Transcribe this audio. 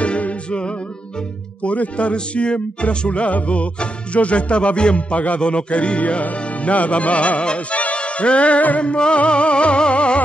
Ella, por estar siempre a su lado, yo ya estaba bien pagado, no quería nada más. Hermano.